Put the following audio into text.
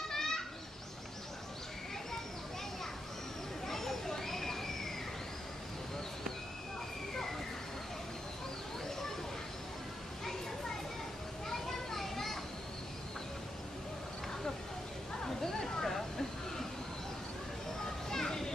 どうですか？